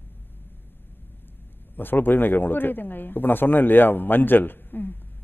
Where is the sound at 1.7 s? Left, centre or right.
Left.